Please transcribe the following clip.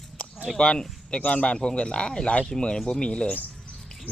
แต่ก่อนบ้านผมก็หลายหลาย ซุมื้อนี้บ่มีเลย